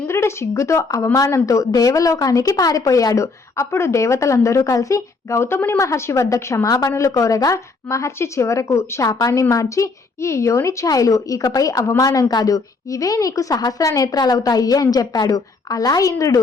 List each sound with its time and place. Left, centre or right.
0.0 s speech: left
1.1 s a woman's voice: left
6.9 s speech: left
9.0 s a woman's voice: left